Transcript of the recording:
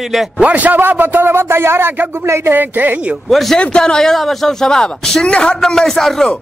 Dheh. War Shabaabba todoba dayaaraan ka gubnay dheheen Kenya. War shaybtaanu ayadaaba shaw shabaaba. Shinni ha dhammaysa arro.